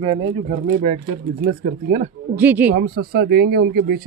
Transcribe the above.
बहनें जो घर में बैठकर बिजनेस करती है ना, जी जी, तो हम सस्ता देंगे उनके बेचने।